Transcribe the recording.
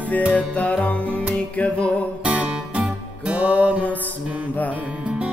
Te rangi ke vo, Gomas mundai.